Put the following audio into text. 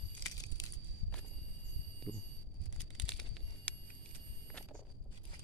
Tuh.